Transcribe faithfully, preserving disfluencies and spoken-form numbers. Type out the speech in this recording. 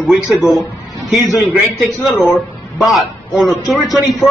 Weeks ago. He's doing great things to the Lord, but on October twenty-first,